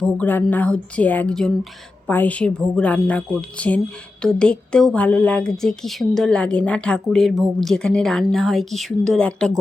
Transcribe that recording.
ভোগ রান্না হচ্ছে, একজন পায়েসের ভোগ রান্না করছেন। তো দেখতেও ভালো লাগছে, কি সুন্দর লাগে না ঠাকুরের ভোগ যেখানে রান্না হয়, কি সুন্দর একটা।